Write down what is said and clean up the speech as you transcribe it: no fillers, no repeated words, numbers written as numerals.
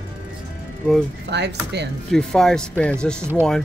We'll 5 spins. Do 5 spins. This is one.